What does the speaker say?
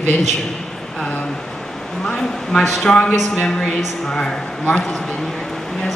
Adventure. My strongest memories are Martha's Vineyard. You guys